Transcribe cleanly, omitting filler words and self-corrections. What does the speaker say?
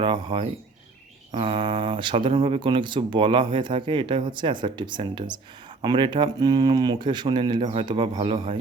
হয়, সাধারণভাবে কোনো কিছু বলা হয়ে থাকে, এটাই হচ্ছে অ্যাসার্টিভ সেন্টেন্স। আমরা এটা মুখে শুনে নিলে হয়তো বা ভালো হয়।